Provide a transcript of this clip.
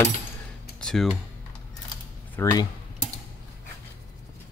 2, 3.